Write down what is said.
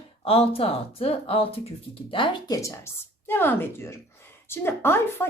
6 6, 6 kök 2 der geçersin. Devam ediyorum. Şimdi alfa.